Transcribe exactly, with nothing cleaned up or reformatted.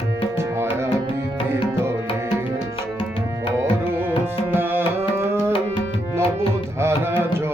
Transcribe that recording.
ছায়া বীথি তলে এসো করো স্নান, নবধারা।